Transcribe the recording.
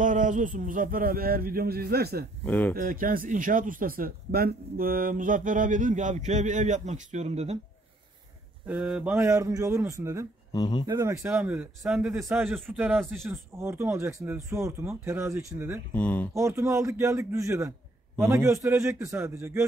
Allah razı olsun Muzaffer abi, eğer videomuzu izlerse. Evet. Kendisi inşaat ustası. Ben Muzaffer abiye dedim ki abi köye bir ev yapmak istiyorum dedim. Bana yardımcı olur musun dedim. Hı hı. Ne demek selam dedi. Sen dedi sadece su terazisi için hortum alacaksın dedi. Su hortumu terazi için dedi. Hı. Hortumu aldık geldik Düzce'den. Bana gösterecekti sadece.